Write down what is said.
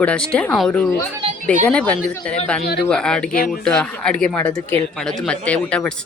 ಕೂಡ ಅಷ್ಟೇ, ಅವರು ಬೇಗನೆ ಬಂದಿರ್ತಾರೆ. ಬಂದು ಅಡುಗೆ, ಊಟ, ಅಡುಗೆ ಮಾಡೋದಕ್ಕೆ ಹೆಲ್ಪ್ ಮಾಡೋದು ಮತ್ತು ಊಟ ಬಡಿಸೋದು.